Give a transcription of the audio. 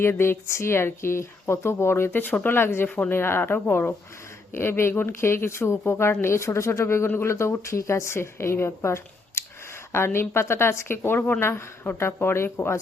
দেখছি আর কি, কত বড়, এতে ছোট লাগছে ফোনে, আরও বড়। এ বেগুন খেয়ে কিছু উপকার নেই, ছোট ছোট বেগুনগুলো তবু ঠিক আছে, এই ব্যাপার। আর নিম পাতাটা আজকে করব না, ওটা পরে।